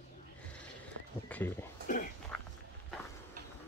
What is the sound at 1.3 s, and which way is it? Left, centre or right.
Speech, centre.